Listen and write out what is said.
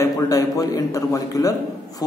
Dipole dipole intermolecular.